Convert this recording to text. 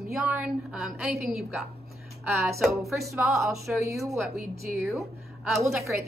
Yarn, anything you've got. So first of all, I'll show you what we do. We'll decorate.